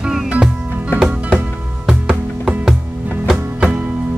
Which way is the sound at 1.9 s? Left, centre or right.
Centre.